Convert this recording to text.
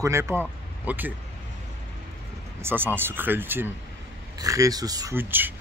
Connais pas, ok. Mais ça, c'est un secret ultime. Créer ce switch.